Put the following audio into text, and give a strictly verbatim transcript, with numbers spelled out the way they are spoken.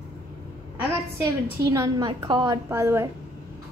I got seventeen on my card, by the way.